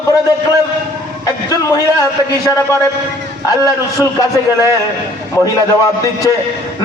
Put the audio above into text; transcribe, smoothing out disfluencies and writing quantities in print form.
করে দেখলেন একজন মহিলা তাকে ইশারা করে। আল্লাহ রসুল কাছে গেলেন, মহিলা জবাব দিচ্ছে।